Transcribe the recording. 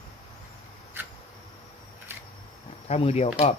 ถ้ามือเดียวก็